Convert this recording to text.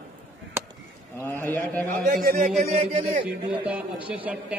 या टायमाला चेंडू होता अक्षरशः.